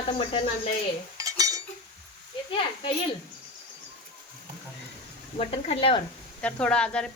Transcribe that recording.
आता मटण आणलंय. येते का येईल मटण खाल्ल्यावर तर थोडा आजार.